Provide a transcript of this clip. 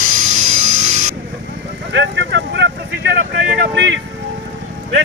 Rescue का पूरा procedure अपनाइएगा please.